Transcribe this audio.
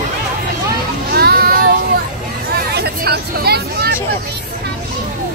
Oh, there's more police coming.